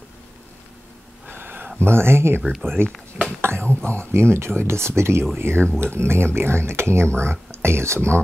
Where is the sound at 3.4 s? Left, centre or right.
Right.